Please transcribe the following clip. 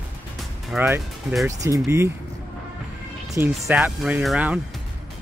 All right, there's Team B. Team SAP running around.